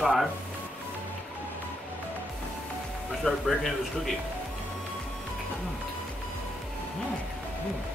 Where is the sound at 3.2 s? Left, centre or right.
Centre.